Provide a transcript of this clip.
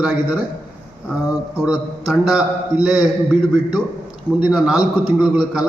ಆಗಿದ್ದಾರೆ. ಅವರ ತಂಡ ಇಲ್ಲೇ ಬೀಡು ಬಿಟ್ಟು ಮುಂದಿನ 4 ತಿಂಗಳುಗಳ ಕಾಲ.